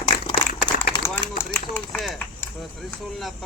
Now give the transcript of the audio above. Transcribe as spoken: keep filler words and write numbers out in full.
ભગવાનનું ત્રિશૂલ છે, તો ત્રિશૂલના.